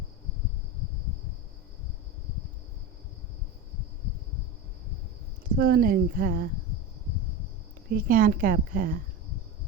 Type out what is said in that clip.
โซ่หนึ่งค่ะ พลิกงานกลับค่ะ